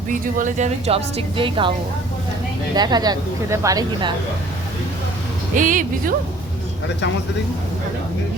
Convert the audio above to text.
বিজু বলে যে আমি চপস্টিক দিয়েই খাবো, দেখা যাক খেতে পারে কি না। এই বিজু, একটা চামচ দিয়ে দেখি।